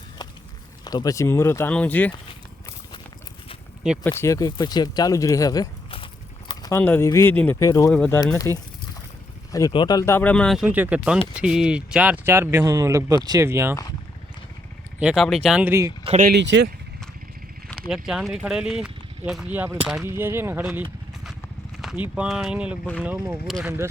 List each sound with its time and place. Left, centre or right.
0.9 s speech: centre
3.9 s speech: centre
4.2 s speech: centre
7.9 s speech: centre
8.5 s speech: centre
14.9 s speech: centre
16.0 s speech: right
17.7 s speech: centre